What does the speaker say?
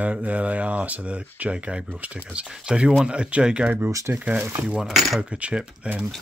There they are. So the J. Gabriel stickers. So if you want a J. Gabriel sticker, if you want a Pokerchip, then